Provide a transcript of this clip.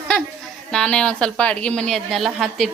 ನಾನೇ ಒಂದು ಸ್ವಲ್ಪ ಅಡ್ಗೆ ಮನೆ ಅದನ್ನೆಲ್ಲ ಹತ್ತಿಟ್ಟು.